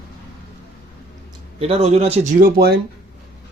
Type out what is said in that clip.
এটার ওজন আছে 0.